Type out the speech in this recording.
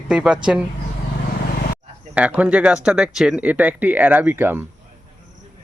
দেখতেই পাচ্ছেন। এখন যে গাছটা দেখছেন এটা একটি অ্যারাবিকাম।